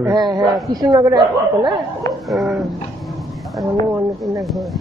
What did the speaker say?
হ্যাঁ হ্যাঁ, কৃষ্ণনগরে আসছে তো না? আমার নাম অন্নপূর্ণা ঘোষ।